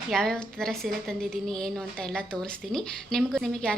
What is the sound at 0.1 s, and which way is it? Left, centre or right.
A woman's voice, centre.